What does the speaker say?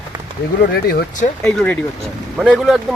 এগুলো রেডি হচ্ছে। এইগুলো রেডি হচ্ছে। মানে এগুলো একদম।